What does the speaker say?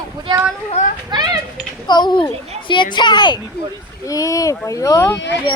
ઊભું રહેવાનું હ. કહું શેછાય એ ભાઈઓ.